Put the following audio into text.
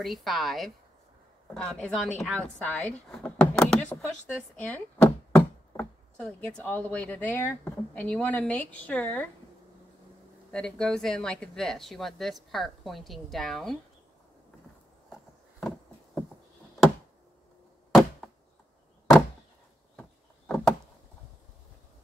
45 is on the outside, and you just push this in till it gets all the way to there, and you want to make sure that it goes in like this. You want this part pointing down.